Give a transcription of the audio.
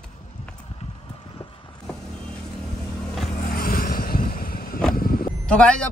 तो गाइस अब।